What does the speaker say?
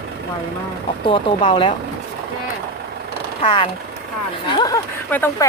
ไวมาก ออกตัวตัวเบาแล้ว ผ่าน ผ่านแล้ว ไม่ต้องแป